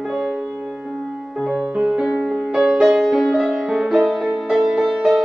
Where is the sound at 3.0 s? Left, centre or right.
Centre.